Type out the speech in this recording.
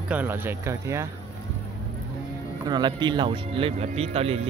Cơ là dễ cơ thế nó là pi lầu là pi tao lì.